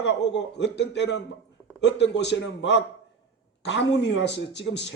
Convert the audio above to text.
오고 어떤 때는 어떤 곳에는 막 가뭄이 와서 지금.